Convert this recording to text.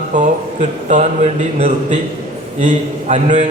കിട്ടാൻ വേണ്ടി നിർത്തി ഈ അന്വയം.